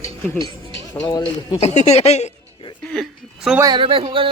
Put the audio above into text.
Salam alaikum. Subai, are bai.